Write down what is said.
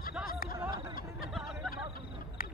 Das gördüm benim.